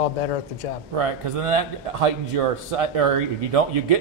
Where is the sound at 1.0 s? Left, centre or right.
Right.